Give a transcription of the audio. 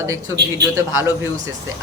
দেখছো ভিডিওতে ভালো ভিউস এসছে।